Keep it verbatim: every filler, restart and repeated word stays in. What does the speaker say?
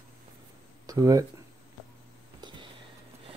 to it.